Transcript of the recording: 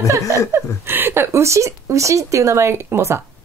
牛っていう名前もさ。